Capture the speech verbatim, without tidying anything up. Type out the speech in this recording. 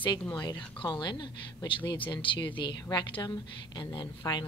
Sigmoid colon, which leads into the rectum, and then finally